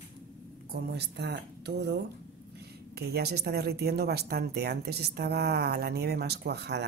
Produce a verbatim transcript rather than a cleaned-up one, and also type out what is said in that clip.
Cómo está todo, que ya se está derritiendo bastante. Antes estaba la nieve más cuajada.